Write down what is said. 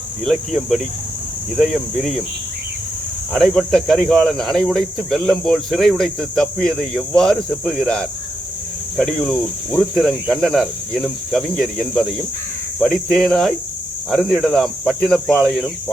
இலக்கியம்படி இதயம் விரியும். அடைபட்ட கரிகாலன் அணை உடைத்து வெள்ளம் போல் சிறை உடைத்து தப்பியதை எவ்வாறு செப்புகிறார் கடியலூர் உருத்திரங்கண்ணனார் எனும் கவிஞர் என்பதையும் படித்தேனாய் அறிந்திடலாம் பட்டினப்பாலை எனும்.